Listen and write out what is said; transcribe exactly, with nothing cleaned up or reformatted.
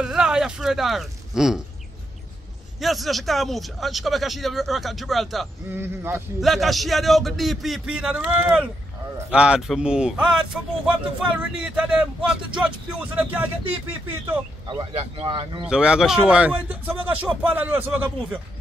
Lie afraid her. Mm. Yes, she can't move. She come back and she work at Gibraltar. Mm-hmm. Like a she had the ugly D P P in the world. Hard for move. Hard for move. Up to Val Renita them. Up to Judge Pew so them can't get D P P too. I want that more, no. So we are going to show her. So we are going to show Paula Road, so we are going to move you.